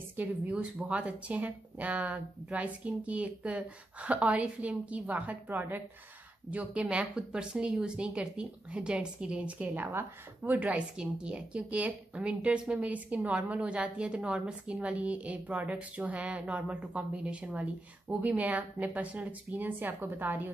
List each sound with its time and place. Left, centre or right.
0.1 s a woman's voice: centre